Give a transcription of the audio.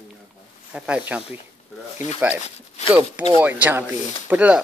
High five, Chompy. Give me five. Good boy, Chompy. Put it up.